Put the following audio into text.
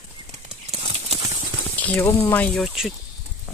Ё-моё, чуть.